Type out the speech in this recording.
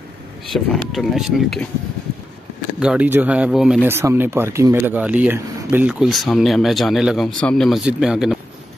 शफा international के। गाड़ी जो है वो मैंने सामने पार्किंग में लगा ली है, बिल्कुल सामने। मैं जाने लगा हूँ सामने मस्जिद में आके।